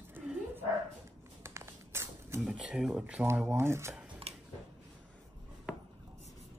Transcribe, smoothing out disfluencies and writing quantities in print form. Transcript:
Number two, a dry wipe.